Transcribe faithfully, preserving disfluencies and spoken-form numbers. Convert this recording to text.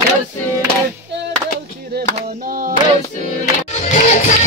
ए देउसी रे भन।